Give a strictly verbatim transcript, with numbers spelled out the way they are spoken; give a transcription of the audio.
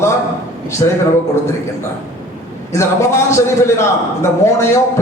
ஷரீஃப் நமக்கு கொடுத்திருக்கின்றான். இந்த ரமலான் ஷரீஃபில் நாம் இந்த மூணையும்.